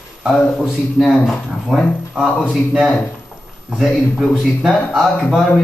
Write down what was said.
A أس 2، عفوا، A أس 2 زائد B أس 2 أكبر من.